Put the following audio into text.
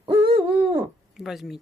Возьми.